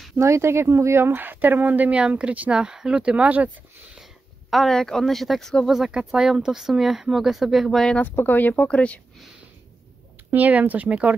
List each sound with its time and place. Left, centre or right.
0.1 s speech: right
1.1 s speech: right
4.5 s speech: centre
5.7 s speech: centre
8.0 s speech: left
10.3 s speech: right